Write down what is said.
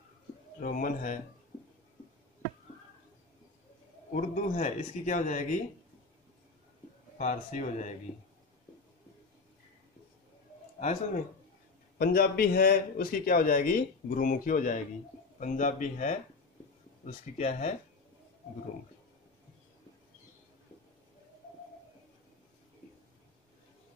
Roman है। उर्दू है, इसकी क्या हो जाएगी? फारसी हो जाएगी। आया समझ में? पंजाबी है, उसकी क्या हो जाएगी? गुरुमुखी हो जाएगी। पंजाबी है, उसकी क्या है? गुरुमुखी।